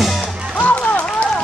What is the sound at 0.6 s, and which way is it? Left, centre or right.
Music, left.